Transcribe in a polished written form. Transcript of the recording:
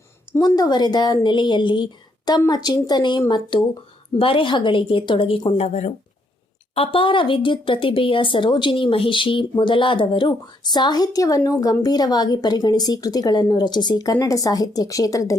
ಮುಂದುವರೆದ ನೆಲೆಯಲ್ಲಿ ತಮ್ಮ ಚಿಂತನೆ ಮತ್ತು ಬರೆಹಗಳಿಗೆ ತೊಡಗಿಕೊಂಡವರು. ಅಪಾರ ವಿದ್ಯುತ್ ಪ್ರತಿಭೆಯ ಸರೋಜಿನಿ ಮಹಿಷಿ ಮೊದಲಾದವರು ಸಾಹಿತ್ಯವನ್ನು ಗಂಭೀರವಾಗಿ ಪರಿಗಣಿಸಿ ಕೃತಿಗಳನ್ನು ರಚಿಸಿ ಕನ್ನಡ ಸಾಹಿತ್ಯ ಕ್ಷೇತ್ರದಲ್ಲಿ.